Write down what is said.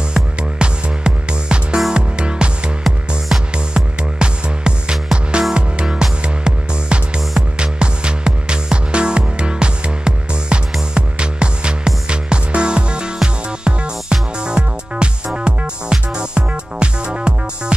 (no speech)